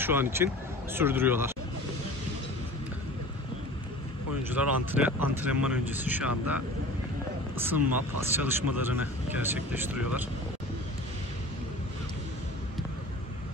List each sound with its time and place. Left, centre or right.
0.0 s speech: centre
4.6 s speech: centre